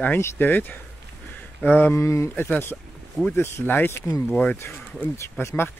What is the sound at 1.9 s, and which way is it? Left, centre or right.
Speech, left.